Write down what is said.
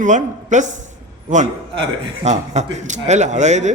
1 + 1. അതെ. അല്ല, അതായത്.